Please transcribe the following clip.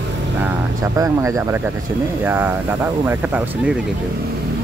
Nah, siapa yang mengajak mereka ke sini ya tidak tahu, mereka tahu sendiri gitu.